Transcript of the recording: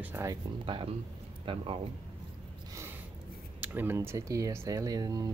Xài cũng tạm tạm ổn. Thì mình sẽ chia sẻ lên.